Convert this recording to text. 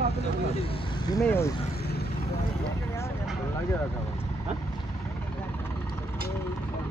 ધીમે હોય.